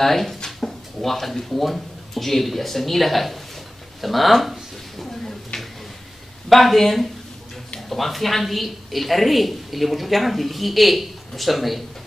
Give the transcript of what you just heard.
I وواحد بيكون J، بدي اسميه لهاي، تمام؟ بعدين طبعا في عندي ال array اللي موجودة عندي اللي هي A مسميه.